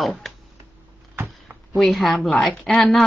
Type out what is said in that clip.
We have like, and now.